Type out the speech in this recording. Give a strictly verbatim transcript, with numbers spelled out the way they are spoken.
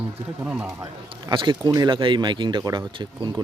যেটা যেন না হয়। আজকে কোন এলাকায় এই মাইকিংটা করা হচ্ছে, কোন কোন?